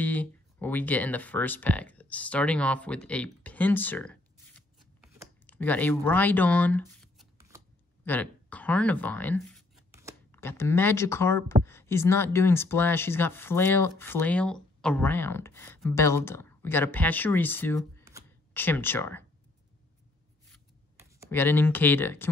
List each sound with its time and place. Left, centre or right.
0.0 s speech: centre
8.0 s a sound: centre
10.3 s speech: centre
21.3 s speech: centre